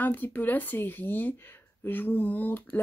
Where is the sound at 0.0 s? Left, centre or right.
Left.